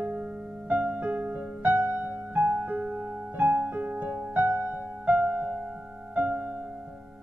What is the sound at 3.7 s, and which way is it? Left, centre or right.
Music, right.